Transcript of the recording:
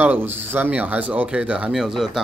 到了53秒还是 OK 的，还没有热到。